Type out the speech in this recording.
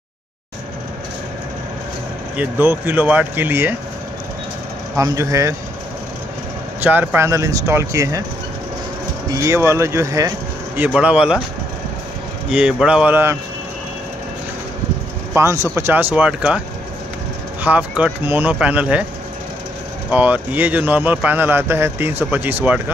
ये 2 किलोवाट के लिए हम जो है 4 पैनल इंस्टॉल किए हैं। ये वाला जो है, ये बड़ा वाला 550 वाट का half cut mono panel है और ये जो नॉर्मल पैनल आता है 325 वाट का।